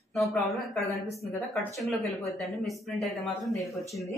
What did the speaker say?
No problem. ఇక్కడ కనిపిస్తుంది కదా, కట్ చెంగులోకి వెళ్ళిపోద్దండి. మిస్ ప్రింట్ అయితే మాత్రం దీనికి వచ్చింది.